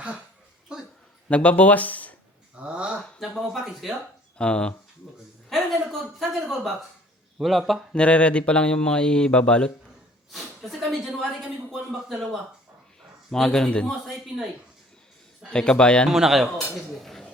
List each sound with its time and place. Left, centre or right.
1.3 s speech: centre
2.6 s a sound: centre
3.2 s speech: centre
4.4 s speech: centre
5.5 s a sound: centre
7.3 s speech: centre
7.9 s speech: centre
10.3 s a sound: centre
13.3 s speech: centre
14.1 s speech: centre
15.4 s speech: centre
16.0 s speech: centre